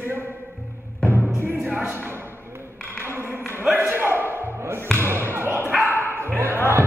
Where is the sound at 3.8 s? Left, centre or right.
Right.